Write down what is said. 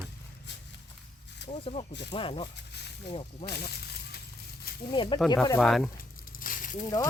โอ้สมองกูจะมาเนาะไม่ยอมกูมาเนาะ อีเมียนมัน ต้นผักหวาน อิงดอ